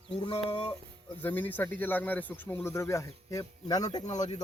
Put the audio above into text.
पूर्ण जमिनीसाठी जे लागणारे सूक्ष्म मूलद्रव्य आहे हे नॅनो टेक्नॉलॉजी.